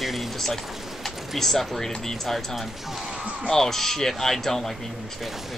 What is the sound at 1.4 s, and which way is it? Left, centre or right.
Speech, centre.